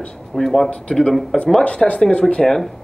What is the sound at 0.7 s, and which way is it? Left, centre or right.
Speech, left.